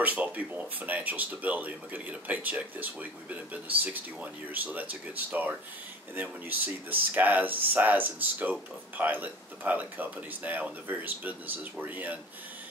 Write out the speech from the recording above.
First of all, people want financial stability, and we're going to get a paycheck this week. We've been in business 61 years, so that's a good start. And then when you see the size and scope of Pilot, the Pilot companies now, and the various businesses we're in,